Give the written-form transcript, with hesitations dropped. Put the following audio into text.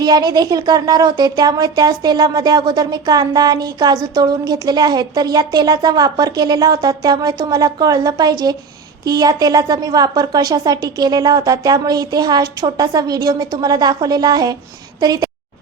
बिर्याणी देखील करणार होते, त्यामुळे त्याच तेलामध्ये अगोदर मी कांदा आणि काजू तळून घेतलेले आहेत. तर या तेलाचा वापर केलेला होता, त्यामुळे तुम्हाला कळलं पाहिजे की या तेलाचा मी वापर कशासाठी केलेला होता. त्यामुळे इथे हा छोटासा व्हिडिओ मी तुम्हाला दाखवलेला आहे. तर इथे.